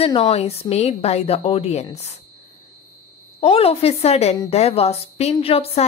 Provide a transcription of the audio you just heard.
The noise made by the audience. All of a sudden there was pin drop.